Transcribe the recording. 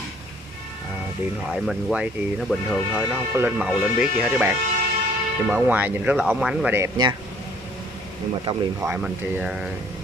Điện thoại mình quay thì nó bình thường thôi, nó không có lên màu lên biết gì hết các bạn. Nhưng mà ở ngoài nhìn rất là óng ánh và đẹp nha. Nhưng mà trong điện thoại mình thì